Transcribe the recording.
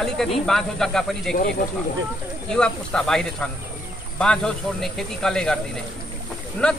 अलिकति बाँझो जग्गा पनि देखिएको छ। युवा पुस्ता बाहिर छन्, बाँझो छोड्ने खेती कसले गरिदिने? न।